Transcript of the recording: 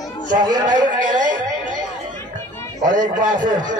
शौकीन भाई कुछ कह रहे और एक बार फिर।